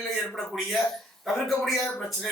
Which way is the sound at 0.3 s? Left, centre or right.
Centre.